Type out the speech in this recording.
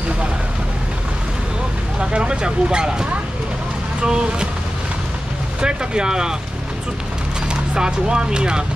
大家拢欲食牛肉啦，做这特价啦，出三一碗面啊。